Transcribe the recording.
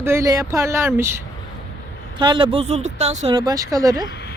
Böyle yaparlarmış. Tarla bozulduktan sonra başkaları.